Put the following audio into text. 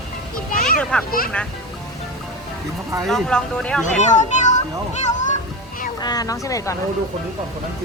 อันนี้คือผักบุ้งนะ กินเข้าไป ลองดูดิออมเล็ต เดี๋ยวด้วยเดี๋ยว น้องเชเบตก่อน เราดูคนนี้ก่อนคนนั้น